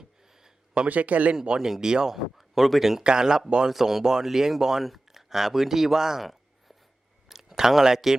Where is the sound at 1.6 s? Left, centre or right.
Centre.